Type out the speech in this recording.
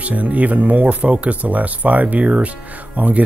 And even more focused the last 5 years on getting